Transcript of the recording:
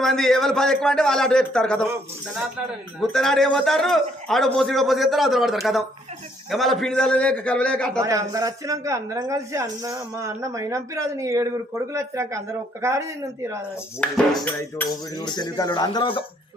మంది ఎవరు పది ఎక్కువ అంటే వాళ్ళు అటు ఎక్కుతారు కదా. గుత్తనాడు ఏమవుతారు, ఆడో పోసి ఈడో పోసి ఎత్తారు, అవతల పడతారు కదా. ఇక మళ్ళీ పిండి లేక కలవలేక అట్ట. మరి అందరు వచ్చినాక అందరం కలిసి అన్న మా అన్న మైనంపి రాదు, నీ ఏడుగురు కొడుకులు వచ్చినాక అందరం ఒక్క కాడి తిన్నాం తీరాదు. అయితే ఓ వీడు చూడు తెలివికల్లోడు. అందరూ ఒక.